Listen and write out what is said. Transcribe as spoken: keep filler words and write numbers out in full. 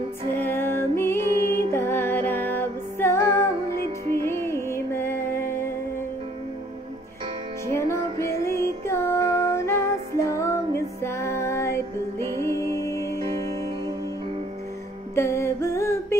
Tell me that I was only dreaming. You're not really gone as long as I believe. There will be.